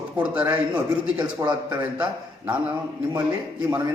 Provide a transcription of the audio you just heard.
ಕೊಡ್ತಾರೆ, ಇನ್ನೂ ಅಭಿವೃದ್ಧಿ ಕೆಲಸಗಳಾಗ್ತವೆ ಅಂತ ನಾನು ನಿಮ್ಮಲ್ಲಿ ಈ ಮನವಿ.